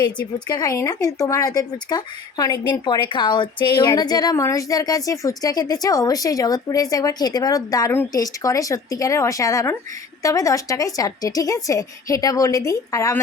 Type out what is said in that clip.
খেয়েছি, ফুচকা খাইনি না, কিন্তু তোমার হাতের ফুচকা অনেকদিন পরে খাওয়া হচ্ছে। তোমরা যারা মনোজদার কাছে ফুচকা খেতে চাও অবশ্যই জগৎপুরে এসে একবার খেতে পারো, দারুণ টেস্ট করে, সত্যিকারের অসাধারণ। তবে 10 টাকায় 4টে, ঠিক আছে, এটা বলে দিই। আর।